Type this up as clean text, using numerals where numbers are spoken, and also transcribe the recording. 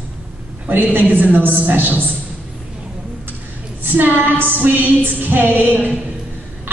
What do you think is in those specials? Snacks, sweets, cake.